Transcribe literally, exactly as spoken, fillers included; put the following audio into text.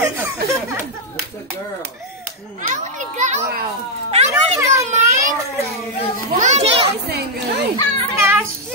It's a girl. I want to go. Wow. I want to go, Mom. Mommy. Smash.